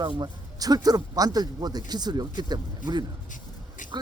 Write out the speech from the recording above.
하면 절대로 만들지 못해. 기술이 없기 때문에 우리는.